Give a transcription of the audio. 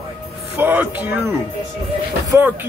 Fuck you. Fuck you.